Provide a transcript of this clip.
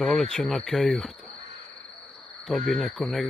Proleće na keju. To bi neko negde.